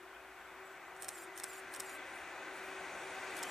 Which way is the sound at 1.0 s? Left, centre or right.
Centre.